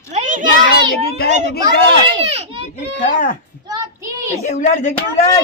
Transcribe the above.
જગી ખા, જગી ખા, જગી ખા, જગી ખા. જગી ઉલાડ, જગી ઉલાડ.